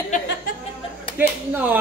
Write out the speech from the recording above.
No.